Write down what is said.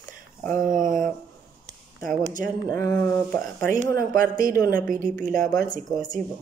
Tawag dyan, pareho ng partido na PDP Laban, si Cosi.